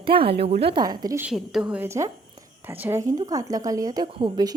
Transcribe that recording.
আলুগুলো তাড়াতাড়ি সেদ্ধ হয়ে যায়। তাছাড়া কিন্তু কাতলা কালিয়াতে খুব বেশি।